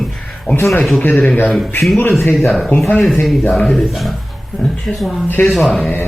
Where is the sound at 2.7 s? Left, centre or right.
Left.